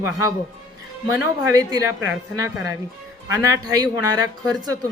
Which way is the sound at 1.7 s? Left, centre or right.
Centre.